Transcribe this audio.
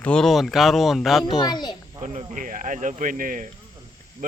ધોરો ને કારો ને રાતો. આજ અભયને.